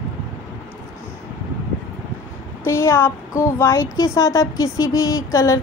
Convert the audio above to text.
तो ये आपको वाइट के साथ आप किसी भी कलर।